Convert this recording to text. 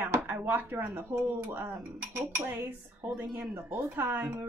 I walked around the whole place, holding him the whole time we